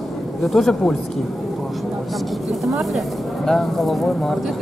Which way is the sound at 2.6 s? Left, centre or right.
Centre.